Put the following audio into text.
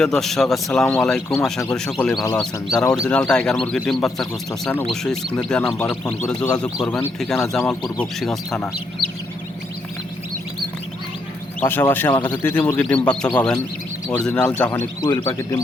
প্রিয় দর্শক, আসসালামু আলাইকুম। আশা করি সকলেই ভালো আছেন। যারা অরিজিনাল টাইগার মুরগির ডিম বাচ্চা খুঁজতেছেন, অবশ্যই স্ক্রিনে দেওয়া নাম্বারে ফোন করে যোগাযোগ করবেন। ঠিকানা জামালপুর বকশীগঞ্জ থানা। পাশাপাশি আমার কাছে তিথি মুরগির ডিম বাচ্চা পাবেন, অরিজিনাল জাপানি কুয়েল পাখির ডিম।